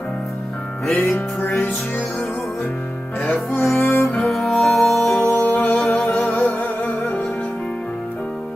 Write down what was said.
May praise you evermore.